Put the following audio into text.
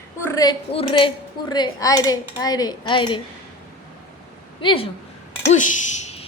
উর্রে উর্রে উর্রে, আয় রে আয় রে আয় রে, নিয়ে এসো। হুশ।